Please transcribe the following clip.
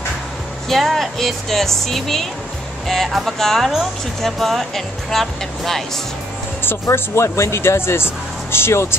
Here is the seaweed, avocado, cucumber, and crab and rice. So first, what Wendy does is she'll